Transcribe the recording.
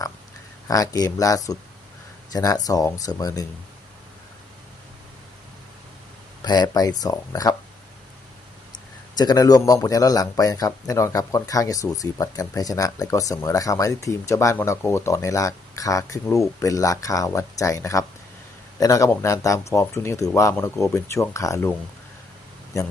3 5 เกมล่าสุด ชนะ 2 เสมอ 1 แพ้ไป 2 นะครับ เจอกันในรวมมองผลงานย้อนหลังไปนะครับแน่นอนครับค่อนข้างจะสูสีปัดกันแพ้ชนะ และก็เสมอราคาไม้ที่ทีมเจ้าบ้านโมนาโกต่อในราคาครึ่งลูกเป็นราคาวัดใจนะครับ แน่นอนครับผมนานตามฟอร์มช่วงนี้ถือว่าโมนาโกเป็นช่วงขาลง ยัง